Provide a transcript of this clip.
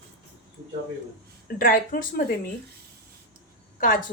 ड्रायफ्रूट्समध्ये मी काजू.